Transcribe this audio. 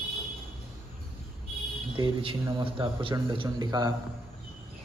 Devi Chhinnamasta Prachanda Chandika.